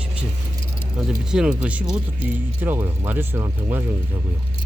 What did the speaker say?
17. 근데 밑에는 또 15도 있더라고요. 마리수는 한 100마리 정도 되고요.